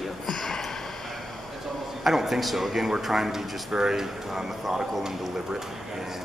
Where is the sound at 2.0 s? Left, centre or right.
Centre.